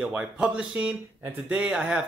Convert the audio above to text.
Publishing, and today I have